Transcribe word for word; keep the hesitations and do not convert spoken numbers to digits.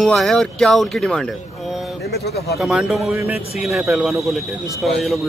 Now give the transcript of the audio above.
हुआ है और क्या उनकी डिमांड है? कमांडो मूवी में एक सीन है पहलवानों को लेके, जिसका ये लोग।